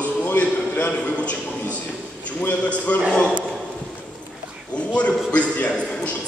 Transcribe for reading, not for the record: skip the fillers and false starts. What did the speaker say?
Обласної територіальної виборчої комісії. Чому я так ствердно говорю бездіяльність? Тому що